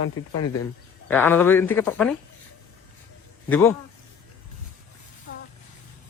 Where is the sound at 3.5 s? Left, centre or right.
Centre.